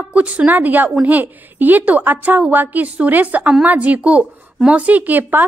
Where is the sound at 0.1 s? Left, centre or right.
Right.